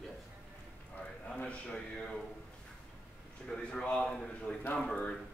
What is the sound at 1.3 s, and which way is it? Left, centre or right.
Speech, centre.